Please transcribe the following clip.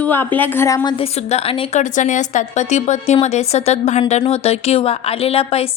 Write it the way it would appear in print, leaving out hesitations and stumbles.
किंवा आपल्या घरामध्ये सुद्धा अनेक अडचणी असतात. पती पत्नीमध्ये सतत भांडण होतं किंवा आलेला पैसा.